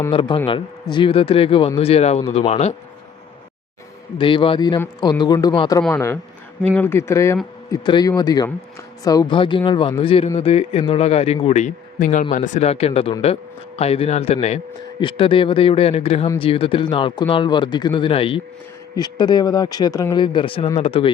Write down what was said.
സന്ദർഭങ്ങൾ ജീവിതത്തിലേക്ക് വന്നു ചേരാവുന്നതുമാണ്. ദൈവാധീനം ഒന്നുകൊണ്ട് മാത്രമാണ് നിങ്ങൾക്ക് ഇത്രയുമധികം സൗഭാഗ്യങ്ങൾ വന്നു ചേരുന്നത് എന്നുള്ള കാര്യം കൂടി നിങ്ങൾ മനസ്സിലാക്കേണ്ടതുണ്ട്. ആയതിനാൽ തന്നെ ഇഷ്ടദേവതയുടെ അനുഗ്രഹം ജീവിതത്തിൽ നാൾക്കുനാൾ വർദ്ധിക്കുന്നതിനായി ഇഷ്ടദേവതാ ക്ഷേത്രങ്ങളിൽ ദർശനം നടത്തുകയും.